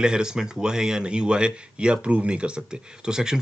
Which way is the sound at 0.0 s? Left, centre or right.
Centre.